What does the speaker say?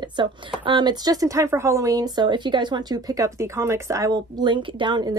So it's just in time for Halloween, so if you guys want to pick up the comics, I will link down in the